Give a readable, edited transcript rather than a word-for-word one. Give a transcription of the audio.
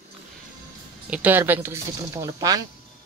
Itu airbag untuk sisi penumpang depan.